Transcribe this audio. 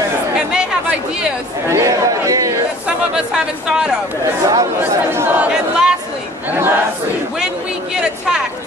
And they have ideas that some of us haven't thought of. And lastly, when we get attacked,